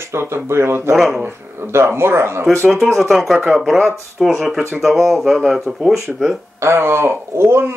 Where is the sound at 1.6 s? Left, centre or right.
Right.